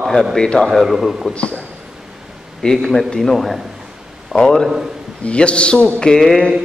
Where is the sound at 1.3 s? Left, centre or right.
Left.